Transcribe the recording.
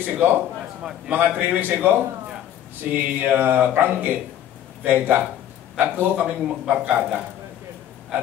Ago? Mga 3 weeks ago? Si Frankie Vega. Tatlo kaming barkada. At